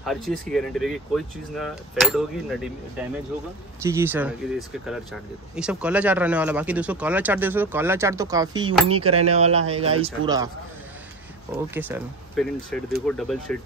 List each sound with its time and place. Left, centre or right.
0.0 s speech: centre
8.8 s speech: right
9.3 s speech: centre
11.5 s speech: centre